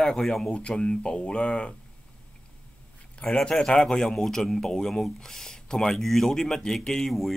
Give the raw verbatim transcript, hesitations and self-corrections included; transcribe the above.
下佢有冇進步啦。係啦，睇下睇下佢有冇進步，有冇同埋遇到啲乜嘢機會。